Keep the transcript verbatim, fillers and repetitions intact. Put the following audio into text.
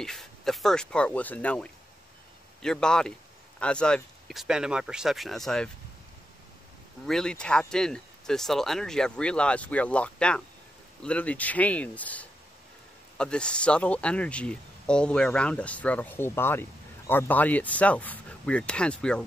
The first part was the knowing. Your body, as I've expanded my perception, as I've really tapped in to the subtle energy, I've realized we are locked down. Literally chains of this subtle energy all the way around us throughout our whole body. Our body itself, we are tense, we are